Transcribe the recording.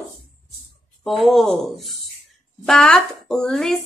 False. But listen.